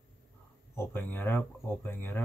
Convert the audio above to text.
Open it up, open it up.